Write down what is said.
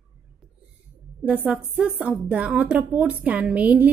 The success of the arthropods can mainly